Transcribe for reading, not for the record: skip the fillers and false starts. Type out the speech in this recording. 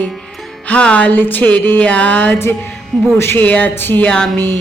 হাল ছেড়ে আজ বসে আছি আমি।